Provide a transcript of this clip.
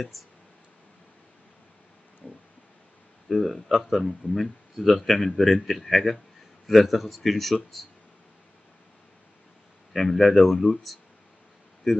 أكتر من comment، تقدر تعمل print للحاجة، تقدر تاخد screenshot تعمل لها download. تقدر.